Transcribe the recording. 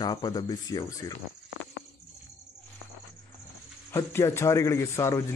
ಶಾಪದ ಬಿಸಿಯ ಉಸಿರು. ಅತ್ಯಾಚಾರಿಗಳಿಗೆ ಸಾರ್ವಜನಿಕ.